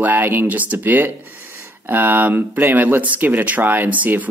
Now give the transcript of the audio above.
Lagging just a bit. But anyway, let's give it a try and see if